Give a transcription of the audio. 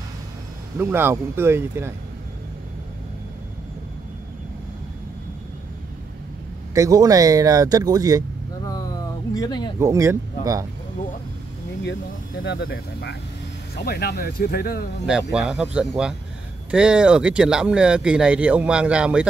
Lúc nào cũng tươi như thế này. Cái gỗ này là chất gỗ gì anh? Nó gỗ nghiến anh ạ. Gỗ nghiến. Vâng. Gỗ lũa, nghiến nó, thế nên là để thoải mái. 6-7 năm rồi chưa thấy nó đẹp quá, hấp dẫn quá. Thế ở cái triển lãm kỳ này thì ông mang ra mấy